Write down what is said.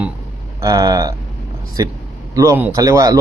สิทธิ์ร่วมเขาเรียกว่า